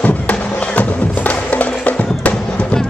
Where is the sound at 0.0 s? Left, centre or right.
Left.